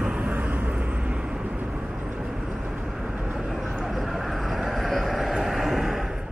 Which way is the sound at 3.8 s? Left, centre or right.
Centre.